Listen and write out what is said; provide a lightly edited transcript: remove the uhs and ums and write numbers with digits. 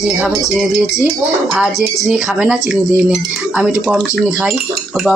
চিনি খাবে চিনি দিয়েছি, আর যে চিনি খাবে না চিনি দিইনি। আমি একটু কম চিনি খাই। ওর বাবা।